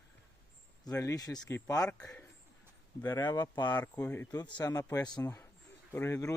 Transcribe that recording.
Заліщицький парк, дерева парку. І тут все написано. Дорогі друзі.